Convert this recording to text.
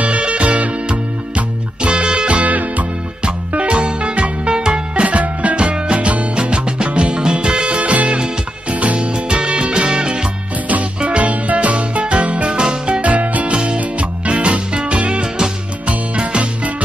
(no speech)